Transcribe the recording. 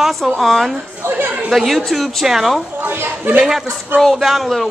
Also on the YouTube channel. You may have to scroll down a little.